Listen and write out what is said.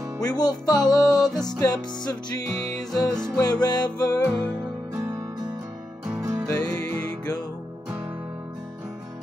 We will follow the steps of Jesus wherever they go.